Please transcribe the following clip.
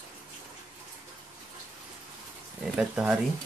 මේ පැත්ත හරි.